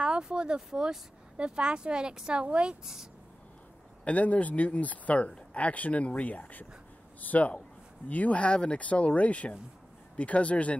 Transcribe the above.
Powerful the force, the faster it accelerates. And then there's Newton's third, action and reaction. So you have an acceleration because there's an